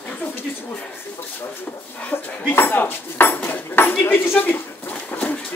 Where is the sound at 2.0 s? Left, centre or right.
Left.